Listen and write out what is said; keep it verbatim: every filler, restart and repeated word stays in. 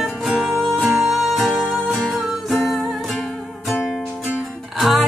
Closer. I